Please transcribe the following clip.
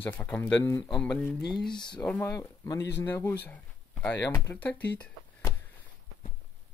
If I come down on my knees or my knees and elbows, I am protected.